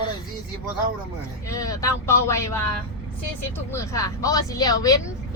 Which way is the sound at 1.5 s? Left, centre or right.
Centre.